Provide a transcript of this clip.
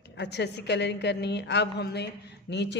अच्छे से कलरिंग करनी है। अब हमने नीचे।